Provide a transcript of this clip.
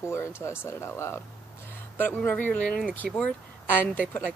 Cooler until I said it out loud. But whenever you're learning the keyboard and they put like